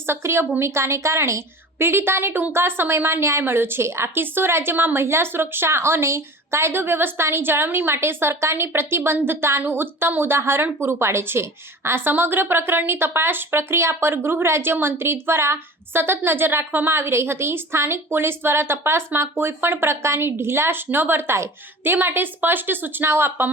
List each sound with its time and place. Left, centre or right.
0.1 s a woman's voice: right
1.8 s a woman's voice: right